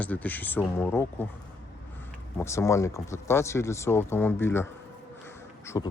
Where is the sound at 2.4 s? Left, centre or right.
Centre.